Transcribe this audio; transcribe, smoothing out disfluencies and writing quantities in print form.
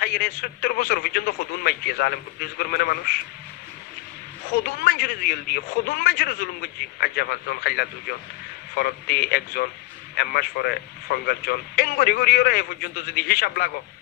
Háiyore 70 bosór foijjonto hodún maijjé zalem British gormene manúic. Hodún maincóre ziyól diyé, hodún maincóre zulum goijjé. Aijja fañs zon, háilla dui zon, forottí ek zon, ek mac fore 50 zon. Engori goríyore e foijjonto zodi hísab lago,